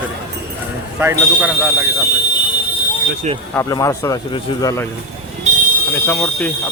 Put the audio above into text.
साईडला दुकानं जायला लागेल आपले, जशी आपल्या महाराष्ट्रात अशी तशी जायला लागेल. आणि समोर ती.